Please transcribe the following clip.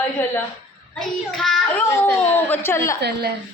काय झालं? अयो, गच्चल्ला.